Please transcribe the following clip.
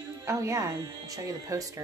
Oh yeah, and I'll show you the poster.